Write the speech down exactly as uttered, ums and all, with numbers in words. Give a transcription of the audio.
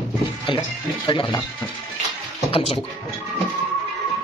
خلي. خلي.